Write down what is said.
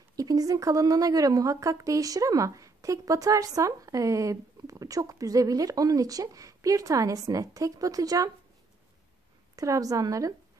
İpinizin kalınlığına göre muhakkak değişir ama tek batarsam çok büzebilir. Onun için bir tanesine tek batacağım trabzanların.